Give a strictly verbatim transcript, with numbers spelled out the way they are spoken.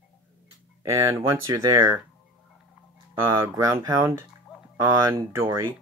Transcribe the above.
And once you're there, uh, ground pound on Dory.